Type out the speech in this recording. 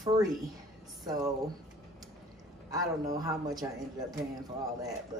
Free. So I don't know how much I ended up paying for all that, but.